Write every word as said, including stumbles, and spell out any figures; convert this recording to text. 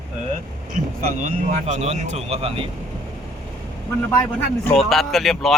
เออ ฝั่งนู้นฝั่งนู้นสูงกว่าฝั่งนี้ มันระบายบ่ทัน โลตัสก็เรียบร้อย